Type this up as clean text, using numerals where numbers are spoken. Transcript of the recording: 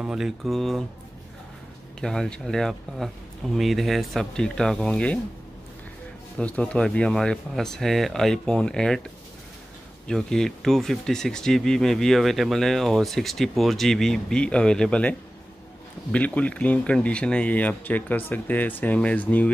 अस्सलामुअलैकुम, क्या हाल चाल है आपका? उम्मीद है सब ठीक ठाक होंगे दोस्तों। तो अभी हमारे पास है iPhone 8 जो कि 256 GB में भी अवेलेबल है और 64 GB भी अवेलेबल है। बिल्कुल क्लीन कंडीशन है, ये आप चेक कर सकते हैं, same as new.